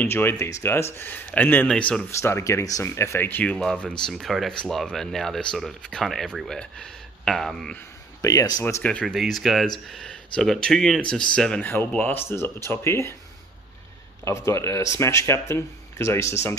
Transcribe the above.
Enjoyed these guys, and then they sort of started getting some FAQ love and some Codex love, and now they're sort of kind of everywhere. But yeah, so let's go through these guys. So I've got 2 units of 7 Hellblasters up the top here. I've got a Smash Captain, because I used to